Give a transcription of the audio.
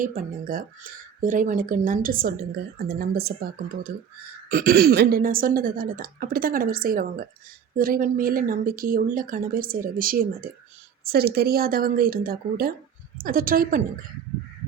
பண்ணுங்க. இறைவனுக்கு நன்றி சொல்லுங்க அந்த நம்பர்ஸை பார்க்கும்போது என்று நான் சொன்னதால தான். அப்படி தான் கணவர் செய்கிறவங்க. இறைவன் மேலே நம்பிக்கையுள்ள கணவர் செய்கிற விஷயம் அது. சரி, தெரியாதவங்க இருந்தால் கூட அதை ட்ரை பண்ணுங்க.